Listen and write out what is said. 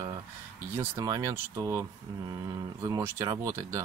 Единственный момент, что вы можете работать, да,